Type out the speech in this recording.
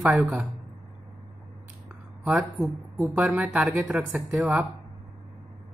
का, और ऊपर में टारगेट रख सकते हो आप।